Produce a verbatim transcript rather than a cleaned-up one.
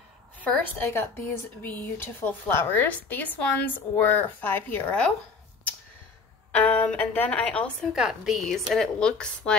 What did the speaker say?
First, I got these beautiful flowers. These ones were five euro. Um, and then I also got these, and it looks like